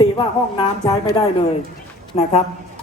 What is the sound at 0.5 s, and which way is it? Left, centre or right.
A woman's voice, centre.